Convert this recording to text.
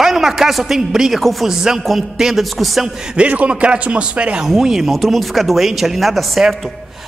Vai numa casa, só tem briga, confusão, contenda, discussão. Veja como aquela atmosfera é ruim, irmão. Todo mundo fica doente ali, nada certo.